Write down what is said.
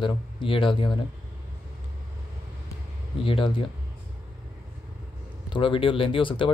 रहा हूँ। ये डाल दिया मैंने, ये डाल दिया। थोड़ा वीडियो लेंदी हो सकता है।